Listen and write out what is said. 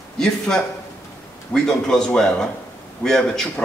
If we don't close well, we have two problems.